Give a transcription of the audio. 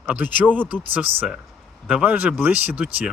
А до чого тут це все? Давай вже ближче до теми.